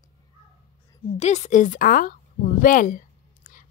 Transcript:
This is a well.